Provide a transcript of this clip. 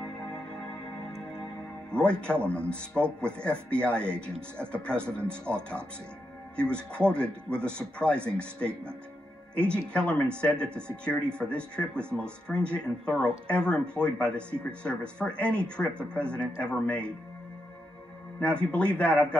Roy Kellerman spoke with FBI agents at the president's autopsy. He was quoted with a surprising statement. Agent Kellerman said that the security for this trip was the most stringent and thorough ever employed by the Secret Service for any trip the president ever made. Now, if you believe that, I've got